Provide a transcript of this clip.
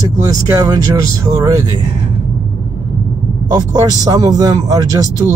Basically scavengers already. Of course, some of them are just too